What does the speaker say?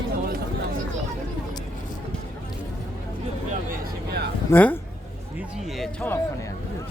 ဟမ် ဈေးကြီးရဲ့600 900။